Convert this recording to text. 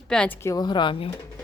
5 кілограмів.